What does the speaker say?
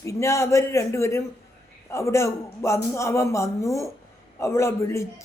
പിന്നെ അവർ രണ്ടുപേരും അവിടെ വന്നു. അവൻ വന്നു, അവളെ വിളിച്ച്.